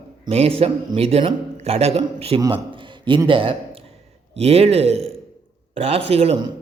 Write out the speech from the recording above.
மேசம், மிதுனம், கடகம், சிம்மம் இந்த 7 ராசிகளும்.